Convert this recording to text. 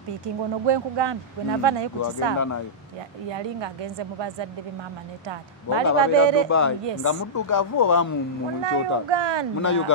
Picking ono gwe nkugambye gwe nava naye ku kisaawe, yali ng'agenze mu bazadde be, maama ne taata. Bali babeere. Nga muddugavu oba Munnayuganda.